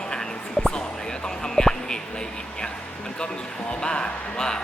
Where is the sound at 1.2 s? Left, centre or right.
Centre.